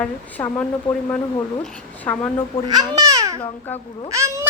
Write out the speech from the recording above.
আর সামান্য পরিমাণ হলুদ, সামান্য পরিমাণ লঙ্কা গুঁড়ো।